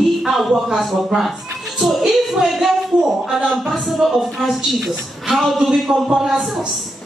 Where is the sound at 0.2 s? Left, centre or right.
Centre.